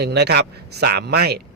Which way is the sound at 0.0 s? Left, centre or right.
Right.